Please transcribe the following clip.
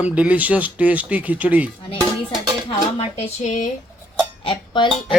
Delicious tasty ખીચડી. અને એની સાથે ખાવા માટે છે એપલ.